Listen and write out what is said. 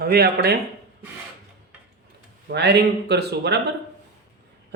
હવે આપણે વાયરિંગ કરશું, બરાબર?